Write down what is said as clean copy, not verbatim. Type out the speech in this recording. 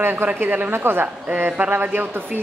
Vorrei ancora chiederle una cosa, parlava di autofilm.